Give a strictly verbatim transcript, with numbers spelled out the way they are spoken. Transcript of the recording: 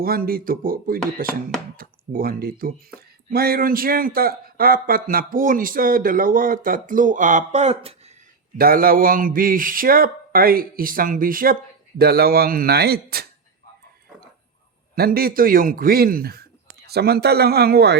Dito po, pwede pa siyang takbuhan dito. Mayroon siyang ta- apat na pawn, isa, dalawa, tatlo, apat. Dalawang bishop ay isang bishop, dalawang knight. Nandito yung queen. Samantalang ang white,